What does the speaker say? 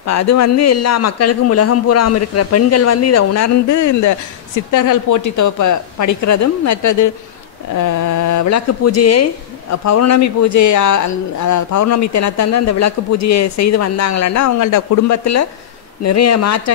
அது வந்து எல்லா மக்களுக்கும் உலகம் பூராம் இருக்கிற பெண்கள் வந்து இதை உணர்ந்து இந்த சித்தர்கள் போற்றி தொகுப்பை படிக்கிறதும், மற்றது விளக்கு பூஜையை பௌர்ணமி பூஜையை அதாவது பௌர்ணமி தினத்தன்று அந்த விளக்கு பூஜையை செய்து வந்தாங்கன்னா அவங்களோட குடும்பத்தில் நிறைய மாற்றம்.